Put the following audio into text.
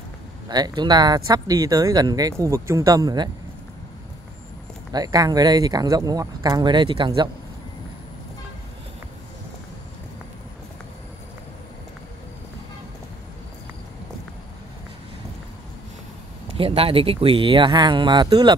Đấy, chúng ta sắp đi tới gần cái khu vực trung tâm rồi đấy. Đấy, càng về đây thì càng rộng đúng không ạ? Càng về đây thì càng rộng. Hiện tại thì cái quỷ hàng mà tứ lập.